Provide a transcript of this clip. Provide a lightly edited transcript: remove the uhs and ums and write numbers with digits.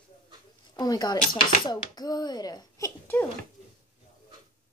Oh my god, it smells so good. Hey, do.